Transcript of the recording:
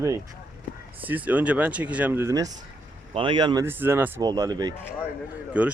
Bey, siz önce ben çekeceğim dediniz. Bana gelmedi, size nasip oldu Ali Bey. Aynen öyle. Görüş.